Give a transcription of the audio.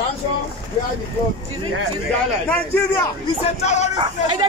Nigeria is a terrorist nation.